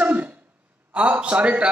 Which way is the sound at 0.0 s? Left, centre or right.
Right.